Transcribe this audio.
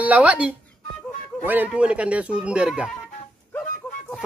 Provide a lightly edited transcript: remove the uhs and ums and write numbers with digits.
Allah waɗi, ko enen tun woni ka nder suudu nder ga.